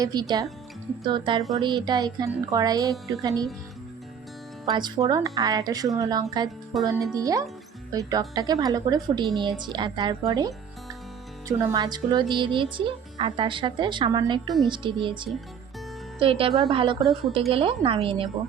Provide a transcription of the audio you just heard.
গ্রেভিটা। তো তারপরে এটা এখান কড়াইয়ে একটুখানি পাঁচফোড়ন আর একটা শুকনো লঙ্কা ফোড়নে দিয়ে ওই টকটাকে ভালো করে ফুটিয়ে নিয়েছি। আর তারপরে চুনো মাছগুলো দিয়ে দিয়েছি আর তার সাথে সামান্য একটু মিষ্টি দিয়েছি। তো এটা এবার ভালো করে ফুটে গেলে নামিয়ে নেব।